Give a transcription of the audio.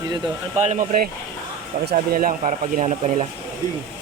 Dito to. Ano pangalan mo, pre? Pakisabi na lang para pag hinanap ka nila.